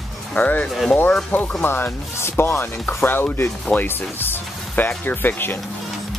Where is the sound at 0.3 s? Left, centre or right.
Left.